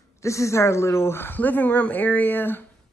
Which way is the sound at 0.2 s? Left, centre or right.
Left.